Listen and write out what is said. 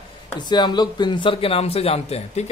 इसे हम लोग पिंसर के नाम से जानते हैं, ठीक।